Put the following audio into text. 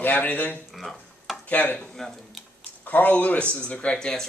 You have anything? No. Kevin? Nothing. Carl Lewis is the correct answer.